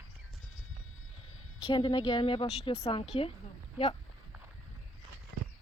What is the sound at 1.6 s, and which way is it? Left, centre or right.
Speech, centre.